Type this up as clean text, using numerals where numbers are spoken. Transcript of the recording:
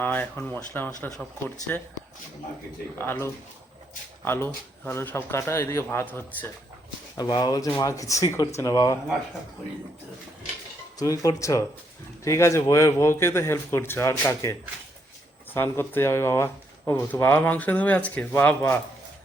মা এখন মশলা মশলা সব করছে, আলু আলু আলু সব কাটা, এদিকে ভাত হচ্ছে। আর বাবা বলছে মা কিছুই করছে না। বাবা তুমি করছো, ঠিক আছে, বউকে তো হেল্প করছো, আর কাকে? স্নান করতে যাবে বাবা। ও তো বাবা মাংস দেবে আজকে, বাহ বাহ।